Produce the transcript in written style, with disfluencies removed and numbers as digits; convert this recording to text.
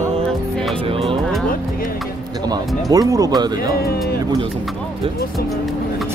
안녕하세요. 잠깐만, 뭘 물어봐야 되냐? 일본 여성분한테?